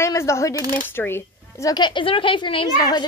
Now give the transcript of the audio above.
Name is the Hooded Mystery. Is it okay? Is it okay if your name's the Hooded?